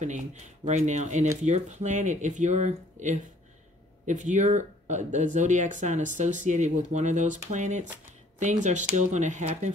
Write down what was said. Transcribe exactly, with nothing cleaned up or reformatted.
Right now. And if your planet, if you're, if, if you're uh, the zodiac sign associated with one of those planets, things are still gonna happen.